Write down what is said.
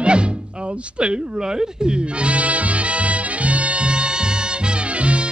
I'll stay right here.